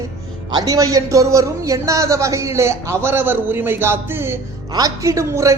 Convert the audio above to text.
அடிமை என்றொருவரும் எண்ணாத வகையிலே அவரவர் உரிமை காத்து ஆக்கிடும்.